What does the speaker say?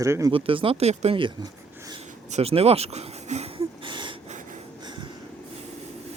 Гривень, будете знати, як там є. Це ж не важко.